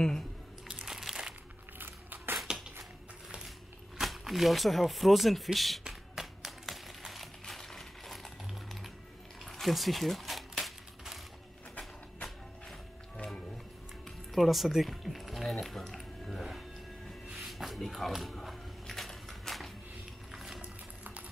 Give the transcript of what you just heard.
We also have frozen fish. You can see here. थोड़ा सा देख। नहीं, दिखाओ दिखाओ।